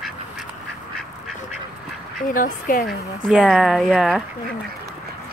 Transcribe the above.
You're not scaring us. Yeah.